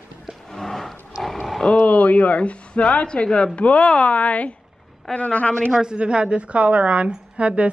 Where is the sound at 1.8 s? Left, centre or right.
Left.